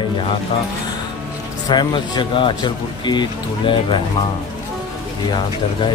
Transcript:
यहाँ का फेमस जगह अचलपुर की तुले रहमा, यहाँ दरगाह।